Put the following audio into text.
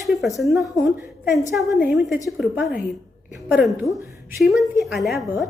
प्रसन्न होऊन त्यांच्यावर नेहमी त्याची कृपा राहील. परंतु श्रीमंती आल्यावर.